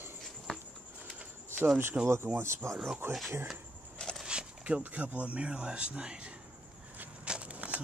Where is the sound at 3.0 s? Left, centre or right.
Right.